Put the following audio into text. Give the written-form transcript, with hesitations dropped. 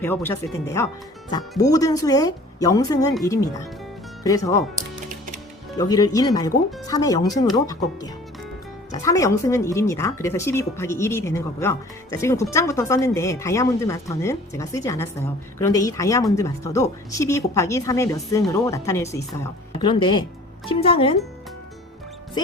배워보셨을 텐데요. 자, 모든 수의 0승은 1입니다. 그래서 여기를 1 말고 3의 0승으로 바꿔볼게요. 자, 3의 0승은 1입니다. 그래서 12 곱하기 1이 되는 거고요. 자, 지금 국장부터 썼는데 다이아몬드 마스터는 제가 쓰지 않았어요. 그런데 이 다이아몬드 마스터도 12 곱하기 3의 몇 승으로 나타낼 수 있어요. 그런데 팀장은